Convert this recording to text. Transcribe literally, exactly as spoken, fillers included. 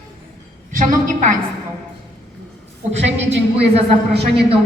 Szanowni Państwo, uprzejmie dziękuję za zaproszenie do